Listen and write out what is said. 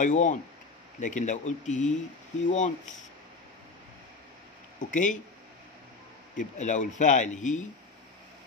I want. لكن لو قلت he، he wants. Okay، يبقى لو الفاعل he.